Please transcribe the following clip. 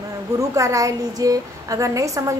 गुरु का राय लीजिए। अगर नहीं समझ।